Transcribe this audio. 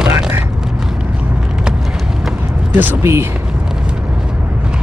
But this will be.